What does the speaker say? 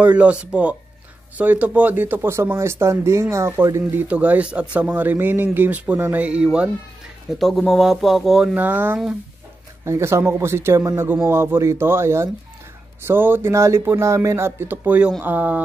Loss po. So ito po, dito po sa mga standing, according dito guys, at sa mga remaining games po na naiiwan. Ito, gumawa po ako ng, ayan, kasama ko po si chairman na gumawa po rito, ayan. So tinali po namin at ito po yung